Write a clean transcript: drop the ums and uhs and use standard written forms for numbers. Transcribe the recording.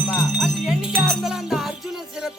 அந்த என்னைக்கா இருந்தாலும் அந்த அர்ஜுன சிரத்தை.